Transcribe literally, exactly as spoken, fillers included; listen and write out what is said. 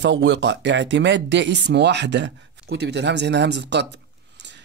متفوقة. اعتماد ده اسم واحدة، كتبت الهمزة هنا همزة قطع.